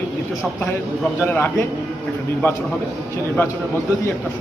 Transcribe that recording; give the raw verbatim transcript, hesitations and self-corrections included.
দ্বিতীয় সপ্তাহে রমজানের আগে একটা নির্বাচন হবে, সেই নির্বাচনের মধ্য দিয়ে একটা।